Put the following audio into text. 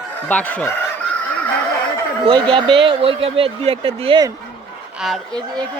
বাক্স। ওই গ্যাবে দুই একটা দিয়েন। আর এই যে এখানে।